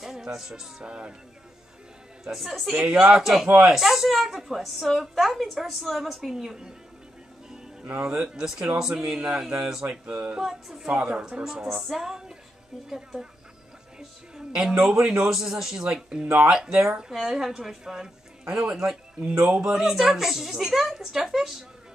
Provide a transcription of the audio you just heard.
That's just sad. That's a big octopus. That's an octopus. So if that means Ursula must be mutant. No, this could also mean that that is like the father of Ursula. Sand. You've got the And nobody notices that she's like not there. Yeah, they're having too much fun. I know, but like nobody The starfish. Did you see that? The starfish?